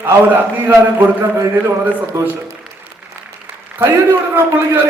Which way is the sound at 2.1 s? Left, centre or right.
Right.